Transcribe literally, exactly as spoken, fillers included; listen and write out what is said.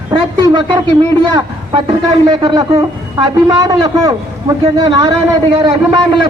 ప్రతి ఒక్కరికి, మీడియా పత్రికా విలేకరులకు, అభిమానులకు, ముఖ్యంగా నారాయణ రెడ్డి గారి అభిమానులకు.